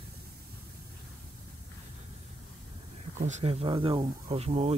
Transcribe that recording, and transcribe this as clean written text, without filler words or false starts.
É conservada aos moldes.